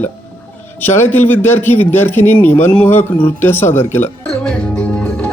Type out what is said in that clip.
शाळेतील विद्यार्थी विद्यार्थिनींनी मनमोहक नृत्य सादर केलं.